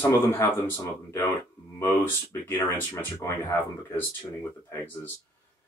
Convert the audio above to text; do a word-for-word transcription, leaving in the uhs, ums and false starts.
Some of them have them, some of them don't. Most beginner instruments are going to have them because tuning with the pegs is